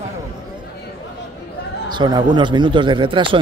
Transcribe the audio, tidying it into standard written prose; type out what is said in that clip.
Son algunos minutos de retraso.